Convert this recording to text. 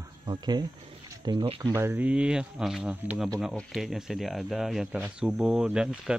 Okey, tengok kembali bunga-bunga orchid yang sedia ada yang telah subur dan sekarang.